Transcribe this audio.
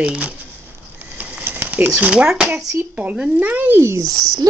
It's Waggetti Bolognese.